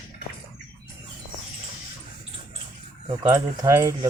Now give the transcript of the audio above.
તો કાજુ થાય એટલે.